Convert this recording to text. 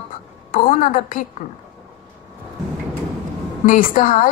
Brunn an der Pitten. Nächster Halt.